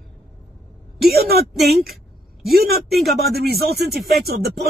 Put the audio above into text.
Do you not think? Do you not think about the resultant effect of the